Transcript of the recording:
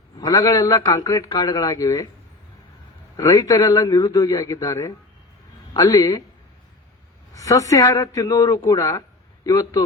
ಹೊಲಗಳೆಲ್ಲ concrete ಕಾಡುಗಳಾಗಿವೆ. ರೈತರೆಲ್ಲ ನಿರುದ್ಯೋಗಿಯಾಗಿದ್ದಾರೆ. ಅಲ್ಲಿ ಸಸ್ಯಾಹಾರ ತಿನ್ನೋರು ಕೂಡ ಇವತ್ತು.